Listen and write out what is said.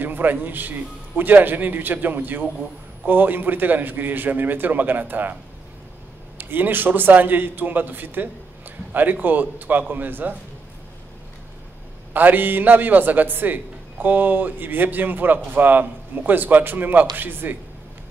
Imvura nyinshi ugereranyije n'ibindi bice byo mu gihugu, ko imvura iteganijwe iri hejuru ya milimetero 500. Iyi ni ishusho rusange y'itumba dufite, ariko twakomeza. Hari n'abibazaga se ko ibihe by'imvura kuva mu kwezi kwa 10 umwaka ushize.